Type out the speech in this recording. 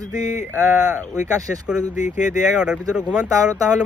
যদি ওই কাজ শেষ করে যদি খেয়ে দিয়ে 11টার ভিতরে ঘুমান, তাহলে।